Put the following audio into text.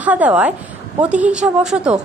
দেওয়ায় প্রতিহিংসাবশত।